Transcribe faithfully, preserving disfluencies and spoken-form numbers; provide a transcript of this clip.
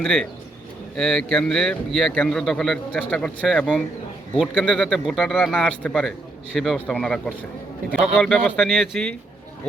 কেন্দ্রে এ, কেন্দ্রে গিয়ে কেন্দ্র দখলের চেষ্টা করছে এবং ভোট কেন্দ্রে যাতে ভোটাররা না আসতে পারে সে ব্যবস্থা ওনারা করছে। সকল ব্যবস্থা নিয়েছি।